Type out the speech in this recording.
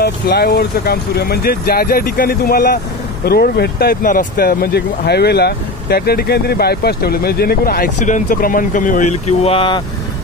फ्लायओव्हरचं काम सुरू आहे. म्हणजे ज्या ज्या ठिकाणी तुम्हाला रोड भेटतायत ना रस्त्या म्हणजे हायवेला, त्या त्या ठिकाणी तरी बायपास ठेवले, म्हणजे जेणेकरून ॲक्सिडेंटचं प्रमाण कमी होईल किंवा.